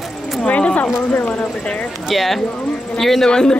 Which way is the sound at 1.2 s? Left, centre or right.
Left.